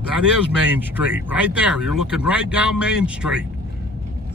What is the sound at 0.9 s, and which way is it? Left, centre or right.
Speech, centre.